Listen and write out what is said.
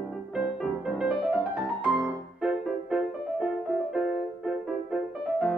(no speech)